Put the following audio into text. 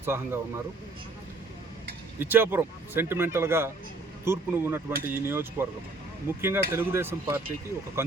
ఉత్సాహంగా ఉన్నారు. ఇచ్చాపురం సెంటిమెంటల్గా తూర్పును ఉన్నటువంటి ఈ నియోజకవర్గం ముఖ్యంగా తెలుగుదేశం పార్టీకి ఒక.